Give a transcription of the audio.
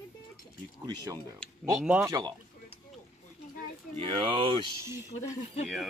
びっくりしちゃうんだよ。うまっ。来たか。よーし。よ。